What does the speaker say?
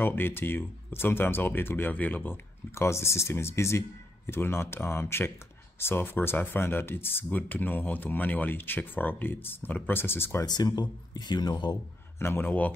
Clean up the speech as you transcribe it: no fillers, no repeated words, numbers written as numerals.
Update to you, but sometimes the update will be available because the system is busy, it will not check. So of course I find that it's good to know how to manually check for updates. Now the process is quite simple if you know how, and I'm going to walk